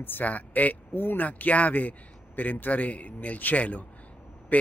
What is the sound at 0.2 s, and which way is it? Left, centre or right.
Speech, left.